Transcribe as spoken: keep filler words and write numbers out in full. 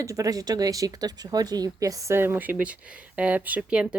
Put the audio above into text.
W razie czego, jeśli ktoś przychodzi i pies musi być przypięty.